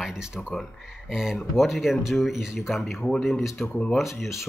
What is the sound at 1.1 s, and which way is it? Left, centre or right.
Speech, centre.